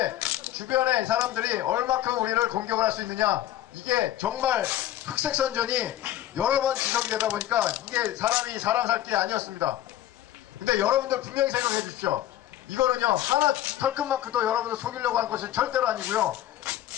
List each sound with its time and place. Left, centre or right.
0.0 s speech: right